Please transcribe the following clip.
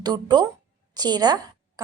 দুটো চেরা।